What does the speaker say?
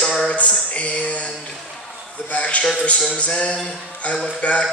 Starts and the backstroker swims in. I look back.